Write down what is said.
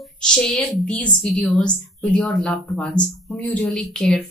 Share these videos with your loved ones whom you really care.